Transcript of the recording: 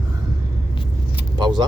Pauza.